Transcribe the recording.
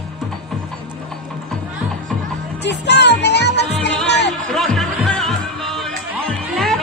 जिसका हो गया वो stand up.